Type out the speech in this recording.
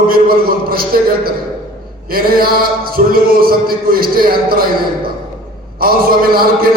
ಬೀರ್ಬಲ್ಗೆ ಒಂದು ಪ್ರಶ್ನೆ ಕೇಳ್ತಾನೆ, ಏನೆಯ ಸುಳ್ಳಿಗೂ ಸತ್ಯಕ್ಕೂ ಎಷ್ಟೇ ಅಂತರ ಇದೆ ಅಂತ. ಅವನು ಸ್ವಾಮಿ ನಾಲ್ಕೇ.